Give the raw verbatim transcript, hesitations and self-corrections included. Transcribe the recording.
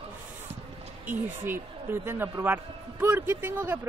Y sí, pretendo probar, porque tengo que probar.